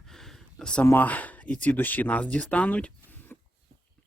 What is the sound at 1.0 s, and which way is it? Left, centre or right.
Speech, left.